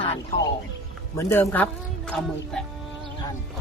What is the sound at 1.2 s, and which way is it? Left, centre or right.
Speech, centre.